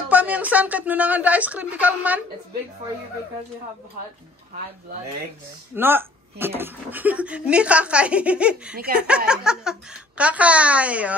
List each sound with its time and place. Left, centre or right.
0.1 s speech: centre
5.8 s speech: centre
8.7 s speech: right
9.0 s speech: centre